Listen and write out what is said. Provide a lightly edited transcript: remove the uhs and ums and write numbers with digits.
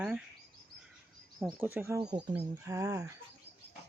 6ก็จะเข้า61ค่ะ